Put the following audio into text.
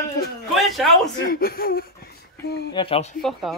Come here, Charles. Yeah, Charles. Fuck off.